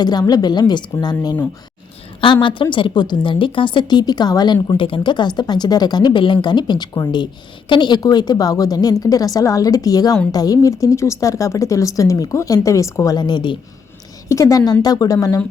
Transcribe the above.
గ్రాముల బెల్లం వేసుకున్నాను నేను. ఆ మాత్రం సరిపోతుందండి. కాస్త తీపి కావాలనుకుంటే కనుక కాస్త పంచదార కానీ బెల్లం కానీ పెంచుకోండి. కానీ ఎక్కువైతే బాగోదండి, ఎందుకంటే రసాలు ఆల్రెడీ తీయగా ఉంటాయి. మీరు తిని చూస్తారు కాబట్టి తెలుస్తుంది మీకు ఎంత వేసుకోవాలనేది. ఇక దాన్ని అంతా కూడా మనం